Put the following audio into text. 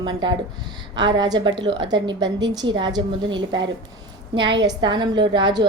అంటాడు. ఆ రాజభటులు అతన్ని బంధించి రాజు ముందు నిలిపారు. న్యాయస్థానంలో రాజు.